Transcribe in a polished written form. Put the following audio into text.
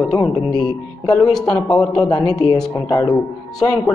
ఉంటుంది. ఇంకా లూయిస్ తన పవర్తో దాన్ని తీయేసుకుంటాడు. సో ఇంక.